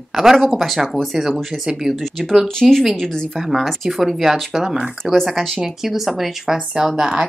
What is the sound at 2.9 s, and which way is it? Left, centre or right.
Speech, centre.